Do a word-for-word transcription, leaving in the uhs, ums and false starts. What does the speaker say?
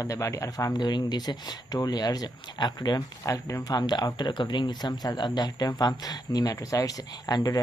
Of the body are formed during these two layers. Ectoderm, ectoderm form the outer covering. Some cells of the ectoderm form nematocytes. Endoderm.